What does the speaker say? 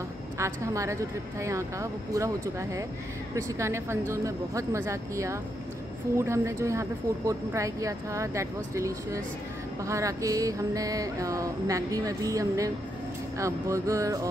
आज का हमारा जो ट्रिप था यहाँ का वो पूरा हो चुका है। कृषिका ने फन जोन में बहुत मज़ा किया। फूड हमने जो यहाँ पे फूड कोर्ट में ट्राई किया था that was delicious. बाहर आके हमने मैकडी में भी हमने बर्गर।